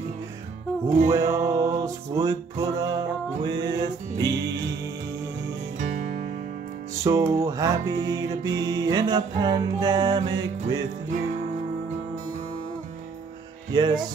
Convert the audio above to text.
Who else would put up with me? So happy to be in a pandemic with you. Yes.